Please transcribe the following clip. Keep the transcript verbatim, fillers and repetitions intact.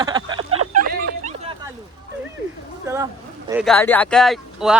चला, हे गाडी आकाश वा.